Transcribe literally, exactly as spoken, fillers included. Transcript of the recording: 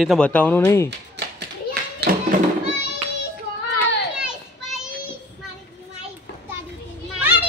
રીતના બતાવવાનું નહીં.